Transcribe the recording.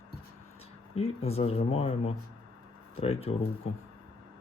І зажимаємо третю руку.